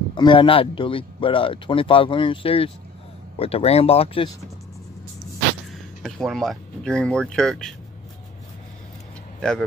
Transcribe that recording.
I mean, not dually, but 2500 series with the Ramboxes. It's one of my dream work trucks. They have a